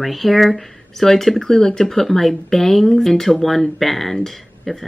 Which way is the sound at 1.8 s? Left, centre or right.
Centre.